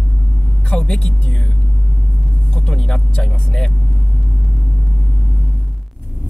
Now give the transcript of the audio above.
買うべきっていうことになっちゃいますね。